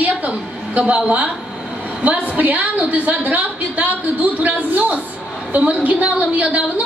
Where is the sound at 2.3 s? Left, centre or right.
Right.